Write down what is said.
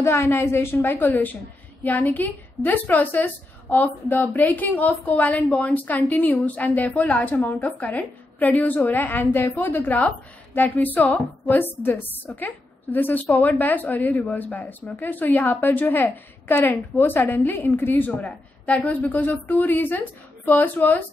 Ionization by collision, यानी कि this process of the breaking of covalent bonds continues and therefore large amount of current produce हो रहा है, and therefore the graph that we saw was this. Okay, so this is forward bias और ये reverse bias में. Okay, so यहाँ पर जो है current वो suddenly increase हो रहा है. That was because of two reasons. First was